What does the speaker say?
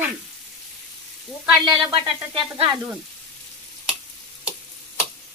उकडलेला बटाटा त्यात घालून.